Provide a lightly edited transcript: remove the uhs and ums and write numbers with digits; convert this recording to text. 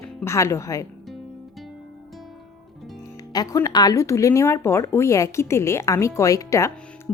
ভালো হয়। এখন আলু তুলে নেওয়ার পর ওই একই তেলে আমি কয়েকটা